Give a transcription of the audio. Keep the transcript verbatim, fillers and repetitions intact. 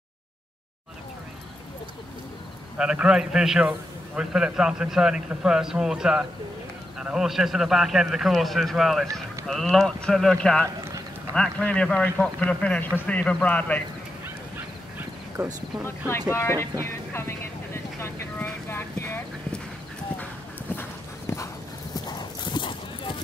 And a great visual with Philip Dutton turning to the first water. And a horse just at the back end of the course as well. It's a lot to look at. And that clearly a very popular finish for Stephen Bradley. Goes Looks like Laura Depew is coming into this sunken road back here.